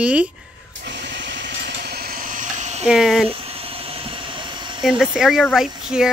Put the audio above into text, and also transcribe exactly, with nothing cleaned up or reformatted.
And in this area right here,